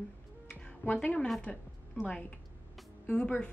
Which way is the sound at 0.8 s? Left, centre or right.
Left.